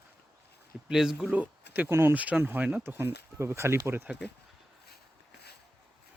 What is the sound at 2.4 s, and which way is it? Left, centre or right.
Speech, right.